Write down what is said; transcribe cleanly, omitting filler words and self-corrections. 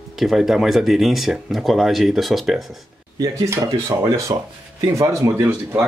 Que vai dar mais aderência na colagem aí das suas peças. E aqui está, pessoal, olha só. Tem vários modelos de placa.